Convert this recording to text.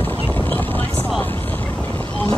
Foi ficando mais pobre.